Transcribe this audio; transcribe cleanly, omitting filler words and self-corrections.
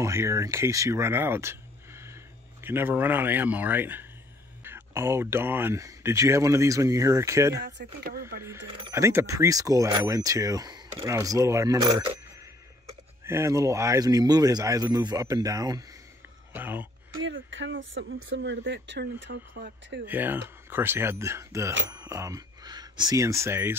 Here in case you run out. You can never run out of ammo, right? Oh, Dawn, did you have one of these when you were a kid? Yes, I think everybody did. I think the preschool that I went to when I was little, I remember, yeah, little eyes. When you move it, his eyes would move up and down. Wow. We had a kind of something similar to that turn and tell clock, too. Yeah, of course, you had the see and say.